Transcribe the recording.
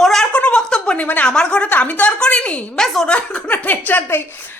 ওর আর কোনো বক্তব্য নেই, মানে আমার ঘরে তো আমি তো আর করিনি, ব্যাস ওর আর কোনো টেনশন নেই।